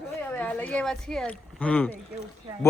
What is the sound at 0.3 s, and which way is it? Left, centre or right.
Speech, centre.